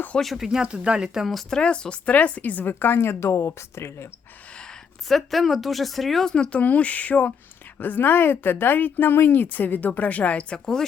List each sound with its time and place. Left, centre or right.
0.2 s speech: centre
0.4 s speech: centre
1.3 s speech: centre; by 4.1 s left
4.5 s a sound: centre
5.0 s speech: centre
6.3 s speech: centre
6.6 s a sound: left
7.8 s speech: left; by 10.8 s centre